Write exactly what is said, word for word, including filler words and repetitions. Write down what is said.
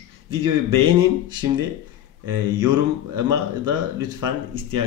Videoyu beğenin. Şimdi e, yoruma da lütfen ihtiyacım.